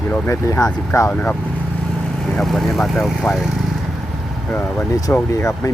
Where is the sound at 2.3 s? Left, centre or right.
Centre.